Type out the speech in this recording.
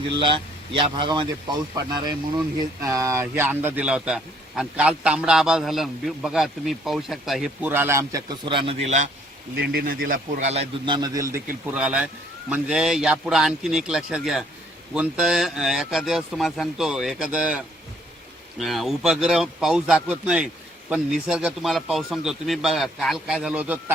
जिल्हा या भागामध्ये पाऊस पडणार आहे म्हणून हे अंदाज दिला होता. आणि काल तांबडा आभाळ झालं. बघा, तुम्ही पाहू शकता, हे पूर आला आमच्या कसुरा नदीला, लेंडी नदीला पूर आलाय, दुधना नदीला देखील पूर आलाय. म्हणजे यापुढे आणखीन एक लक्षात घ्या, कोणतं एखाद्या वेळेस तुम्हाला सांगतो, एखादं उपग्रह पाऊस दाखवत नाही, पण निसर्ग तुम्हाला पाऊस सांगतो. तुम्ही बघा, काल काय झालं होतं.